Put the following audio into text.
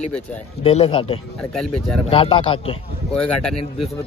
बेचा है। डेले साटे। अरे कल बेचा है। घाटा खा के। कोई घाटा नहीं, 20 रुपए।